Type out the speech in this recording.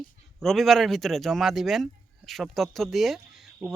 রবিবারের ভিতরে জমা দিবেন সব তথ্য দিয়ে।